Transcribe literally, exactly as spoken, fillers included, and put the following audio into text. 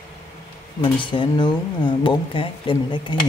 Mình sẽ nướng bốn cái để mình lấy cái nhỏ.